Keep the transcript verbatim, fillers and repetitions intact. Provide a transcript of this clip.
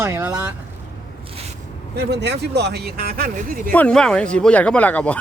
อยละละ แม่นเพิ่นแถมสิบล้อให้อีกห้าคันก็คือสิ มันว่างไว้จังซี่บ่อยากเขาบ่ลักเอาบ่